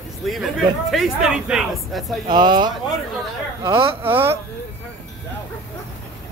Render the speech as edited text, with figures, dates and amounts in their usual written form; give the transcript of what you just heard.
He's leaving. You won't be able to taste anything. That's how you know it's hot.